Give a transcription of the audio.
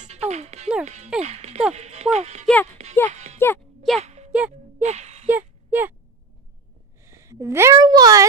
Owner in the world. Yeah, yeah, yeah, yeah, yeah, yeah, yeah, yeah. There was.